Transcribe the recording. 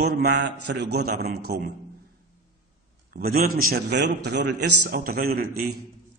مع فرق الجهد عبر المقاومة. يبقى دولت مش هيتغيروا بتغير ال S أو تغير الايه؟